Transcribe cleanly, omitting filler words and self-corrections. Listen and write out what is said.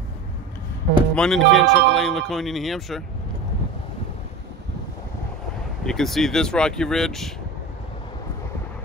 Come on into Canton Chevrolet in Laconia, New Hampshire. You can see this rocky ridge.